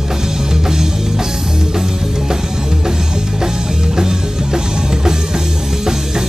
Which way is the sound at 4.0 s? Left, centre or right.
Centre.